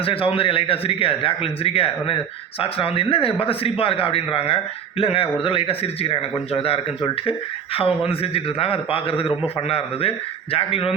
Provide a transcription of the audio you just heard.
சௌந்தர்யா லைட்டாக சிரிக்க, ஜாக்லின் சிரிக்க, உடனே சாச்சனா வந்து என்ன எனக்கு பார்த்தா சிரிப்பாக இருக்கா அப்படின்றாங்க. இல்லைங்க, ஒரு தடவை லைட்டாக சிரிச்சுக்கிறேன், எனக்கு கொஞ்சம் இதாக இருக்குன்னு சொல்லிட்டு அவங்க வந்து சிரிச்சிட்டு இருந்தாங்க. அது பார்க்குறதுக்கு ரொம்ப ஃபன்னாக இருந்தது. ஜாக்லின் வந்து.